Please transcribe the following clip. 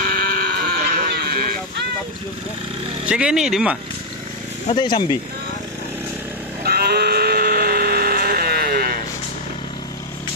Sè kènè' dimma? Matè sambi.